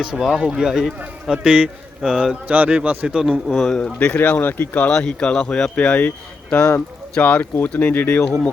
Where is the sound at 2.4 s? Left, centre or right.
Right.